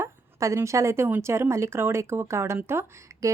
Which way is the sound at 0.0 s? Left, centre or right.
Right.